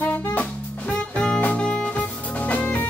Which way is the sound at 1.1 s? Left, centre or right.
Centre.